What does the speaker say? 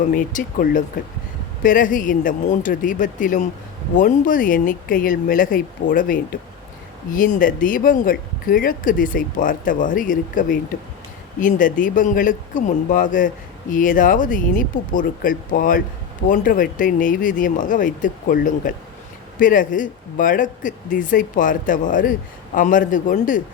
ஏற்றிக் கொள்ளுங்கள். பிறகு இந்த 3 தீபத்திலும் 9 எண்ணிக்கையில் மிளகை போட வேண்டும். இந்த தீபங்கள் கிழக்கு திசை பார்த்தவாறு இருக்க வேண்டும். இந்த தீபங்களுக்கு முன்பாக ஏதாவது இனிப்பு பொருட்கள், பால் போன்றவற்றை நெய்வேத்தியமாக வைத்து கொள்ளுங்கள். பிறகு வடக்கு திசை பார்த்தவாறு அமர்ந்து கொண்டு.